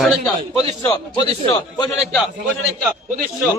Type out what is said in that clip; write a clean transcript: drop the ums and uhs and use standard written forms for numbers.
2500, 2500, 2500 টাকা, 2500 টাকা, 2500।